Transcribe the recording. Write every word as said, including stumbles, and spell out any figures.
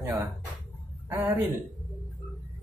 Lah. Ariel.